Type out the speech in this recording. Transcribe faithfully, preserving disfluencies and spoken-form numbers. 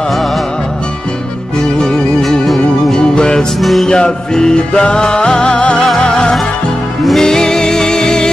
Tu és minha vida.